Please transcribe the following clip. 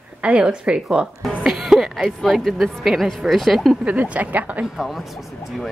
I think it looks pretty cool. I selected the Spanish version for the checkout. How am I supposed to do